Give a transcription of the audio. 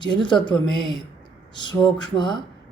జనుతత్వమే. సూక్ష్మ.